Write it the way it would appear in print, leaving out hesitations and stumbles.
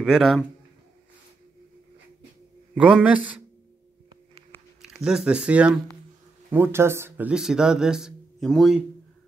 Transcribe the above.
Rivera Gómez les desea muchas felicidades y muy